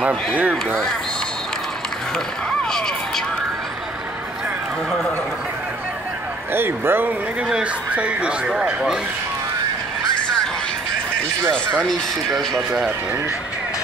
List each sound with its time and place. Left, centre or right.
0.4 s speech: right
6.5 s speech: right
7.4 s speech: centre
11.9 s speech: centre